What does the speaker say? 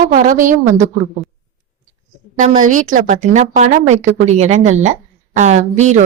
வரவையும் வந்து கொடுக்கும். நம்ம வீட்டுல பாத்தீங்கன்னா பணம் வைக்கக்கூடிய இடங்கள்ல பீரோ.